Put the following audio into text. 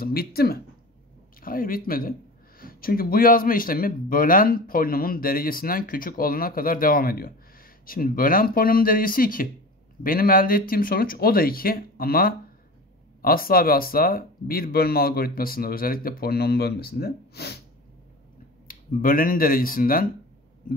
Bitti mi? Hayır, bitmedi. Çünkü bu yazma işlemi bölen polinomun derecesinden küçük olana kadar devam ediyor. Şimdi bölen polinomun derecesi 2. Benim elde ettiğim sonuç o da 2 ama asla ve asla bir bölme algoritmasında, özellikle polinom bölmesinde bölenin derecesinden